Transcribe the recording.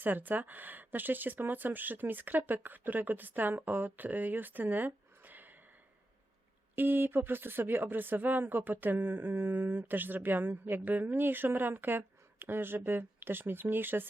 Serca. Na szczęście z pomocą przyszedł mi skrapek, którego dostałam od Justyny. I po prostu sobie obrysowałam go, potem też zrobiłam jakby mniejszą ramkę, żeby też mieć mniejsze.